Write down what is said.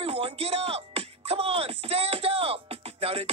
Everyone get up. Come on, stand up. Now.